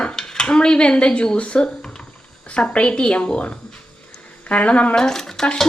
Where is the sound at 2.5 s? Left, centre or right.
Left.